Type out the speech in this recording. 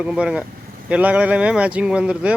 இருக்கும் பாருங்கள். எல்லா கலர்லையுமே மேட்சிங் வந்துடுது.